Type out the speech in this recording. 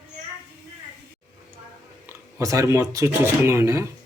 ఒకసారి మూత చూసుకుందామండి.